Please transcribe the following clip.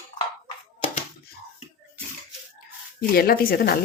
இது எல்லாத்தையும் சேர்த்து நல்லா